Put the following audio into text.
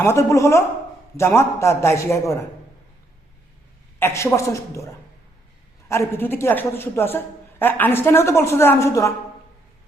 জামাতের ভুল হলো জামাত তার দায় স্বীকার করে না। 100% শুদ্ধ ওরা। আরে পৃথিবীতে কি 100% শুদ্ধ আছে? আইনস্টাইনও তো বলছে যে আমি শুদ্ধ না।